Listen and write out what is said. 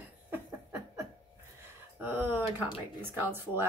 Oh, I can't make these cards fall out.